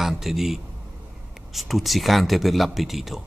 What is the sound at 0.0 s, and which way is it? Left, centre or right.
A man's voice, centre.